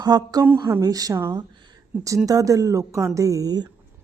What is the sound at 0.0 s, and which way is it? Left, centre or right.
Speech, centre.